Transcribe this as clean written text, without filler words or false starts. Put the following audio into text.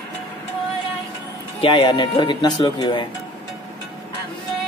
क्या यार नेटवर्क इतना स्लो क्यों है?